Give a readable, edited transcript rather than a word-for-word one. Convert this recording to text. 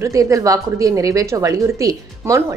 தேர்தல் வாக்குறுதியை நிறைவேற்ற வலியுறுத்தி மனு.